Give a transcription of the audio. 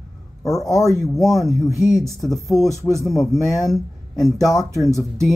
Or are you one who heeds to the foolish wisdom of man and doctrines of demons?